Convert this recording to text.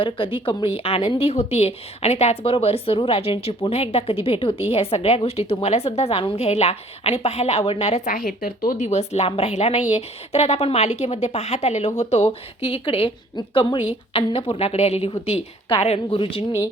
कधी कमळी आनंदी होतीये आणि त्याचबरोबर सरू राजांची पुन्हा एकदा कधी भेट होती, ह्या सगळ्या गोष्टी तुम्हाला सुद्धा जाणून घ्यायला आणि पाहायला आवडणारच आहे. तर तो दिवस लांब राहिला नाहीये. तर आता आपण मालिकेमध्ये पाहत आलेलो होतो की इकडे कमळी अन्नपूर्णाकडे आलेली होती, कारण गुरुजींनी.